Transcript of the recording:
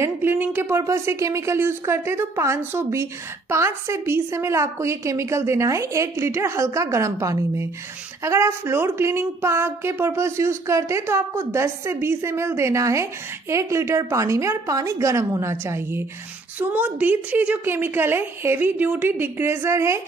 Cleaning के purpose से chemical use करते हैं तो 5 से 20 ml आपको ये केमिकल देना है 1 लीटर हल्का गर्म पानी में। अगर आप फ्लोर क्लीनिंग के पर्पज यूज़ करते हैं तो आपको 10 से 20 ml देना है 1 लीटर पानी में और पानी गर्म होना चाहिए। सुमो D3 जो केमिकल है heavy duty degreaser है।